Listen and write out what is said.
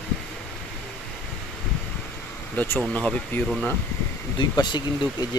এটা হচ্ছে ওড়না হবে পিওর ওড়না। দুই পাশে কিন্তু এই যে।